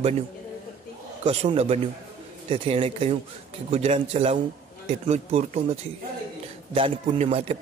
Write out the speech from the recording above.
બન્યું? કશું ન બન્યું. તેથી એણે કહ્યું કે ગુજરાન ચલાવવું એટલું જ પૂરતું નથી, દાન પુણ્ય માટે.